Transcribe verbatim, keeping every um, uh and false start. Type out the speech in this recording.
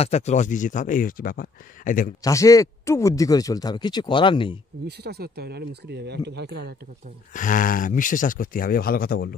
থাকতে থাকতে রস দিয়ে যেতে হবে, এই হচ্ছে ব্যাপার। এই দেখুন, চাষে একটু বুদ্ধি করে চলতে হবে, কিছু করার নেই। মিশ্র চাষ করতে হবে, নাহলে মুশকিল হয়ে যাবে, একটা ধার কেটে আর একটা করতে হবে। হ্যাঁ, মিশ্র চাষ করতে হবে, ভালো কথা বললো।